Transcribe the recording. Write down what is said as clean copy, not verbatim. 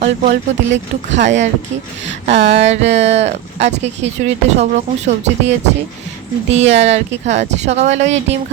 অল্প অল্প দিলে একটু খায় আর কি। আর আজকে খিচুড়িতে সব রকম সবজি দিয়েছি, দিয়ে আর কি খাওয়াচ্ছি। সকালবেলা ওই যে ডিম।